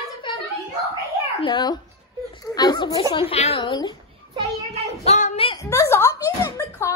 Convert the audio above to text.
No. I was the first one found. So you're gonna The zombies in the car.